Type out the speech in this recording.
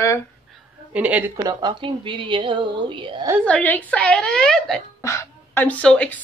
Ini-edit ko ng aking video. Yes, are you excited? I'm so excited.